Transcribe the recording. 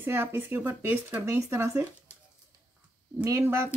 इसे आप इसके ऊपर पेस्ट कर दें इस तरह से। मेन बात।